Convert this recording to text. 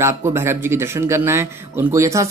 आपको भैरव जी के दर्शन करना है, उनको यथा।